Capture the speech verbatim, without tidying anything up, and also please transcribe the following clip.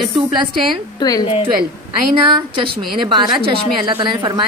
Two plus ten? Twelve. Twelve. आईना चश्मे, यानी बारह चश्मे अल्लाह ताला ने फरमाया।